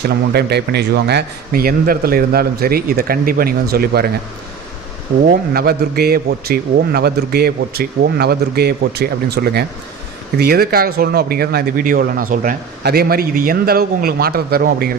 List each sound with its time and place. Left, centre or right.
0.0 s speech: right
5.2 s a man's voice: right